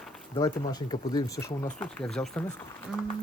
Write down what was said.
Давайте, Машенька, подивимося, що у нас тут. Я взяв стамеску.